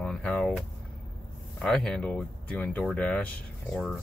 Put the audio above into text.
On how I handle doing DoorDash or